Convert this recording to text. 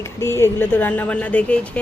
এগুলো তো রান্না বান্না দেখেইছে।